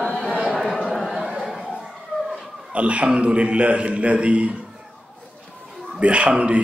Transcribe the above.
Alhamdulillahilladzi bihamdihi.